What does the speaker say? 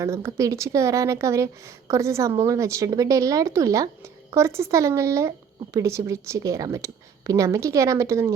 നമുക്ക് പിടിച്ച് കയറാനൊക്കെ അവർ കുറച്ച് സംഭവങ്ങൾ വെച്ചിട്ടുണ്ട്. പിന്നെ എല്ലായിടത്തും ഇല്ല, കുറച്ച് സ്ഥലങ്ങളിൽ പിടിച്ച് പിടിച്ച് കയറാൻ പറ്റും. പിന്നെ അമ്മയ്ക്ക് കയറാൻ പറ്റുമെന്ന്.